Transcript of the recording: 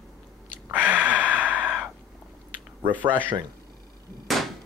Refreshing.